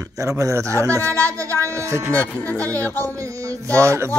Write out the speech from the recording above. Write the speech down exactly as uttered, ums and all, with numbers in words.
ربنا لا تجعلنا ربنا لا تجعلنا فتنة فتنة للقوم.